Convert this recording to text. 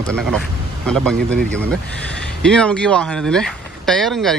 തന്നെ കണ്ടോ, നല്ല ഭംഗി തന്നെ ഇരിക്കുന്നുണ്ട്. ഇനി നമുക്ക് ഈ വാഹനത്തിന്റെ ടയറും കാര്യങ്ങളും.